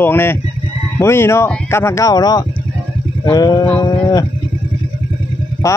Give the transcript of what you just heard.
ງນີ້ ບໍ່ມີເນາະ ກັບທາງເກົ່າເນາະ. ປ້